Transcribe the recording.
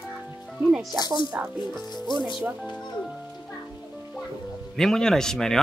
Mimi naishi hapo mtaa wa pili. Wewe unaishi wapi? Mimi mwenyewe naishi maeneo.